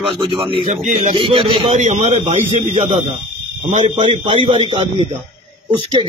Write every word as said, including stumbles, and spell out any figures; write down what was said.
पास कोई जवाब नहीं। जबकि लक्ष्मण रबारी हमारे भाई से भी ज्यादा था, हमारे पारिवारिक आदमी था, उसके।